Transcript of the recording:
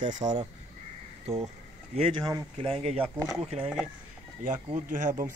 है सारा। तो ये जो हम खिलाएंगे याकूत को खिलाएंगे। याकूत जो है।